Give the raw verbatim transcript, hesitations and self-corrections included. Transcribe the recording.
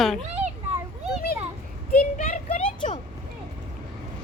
তুমি তিনবার করেছো।